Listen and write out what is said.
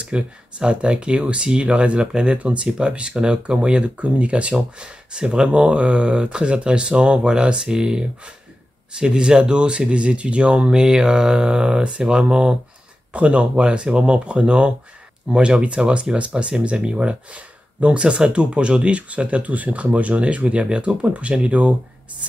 Que ça a attaqué aussi le reste de la planète? On ne sait pas, puisqu'on n'a aucun moyen de communication. C'est vraiment très intéressant. Voilà, c'est des ados, c'est des étudiants, mais c'est vraiment prenant. Voilà, c'est vraiment prenant. Moi, j'ai envie de savoir ce qui va se passer, mes amis. Voilà. Donc, ça sera tout pour aujourd'hui. Je vous souhaite à tous une très bonne journée. Je vous dis à bientôt pour une prochaine vidéo.